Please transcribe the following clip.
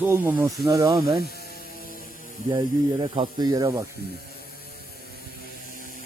Olmamasına rağmen geldiği yere, kalktığı yere bak şimdi.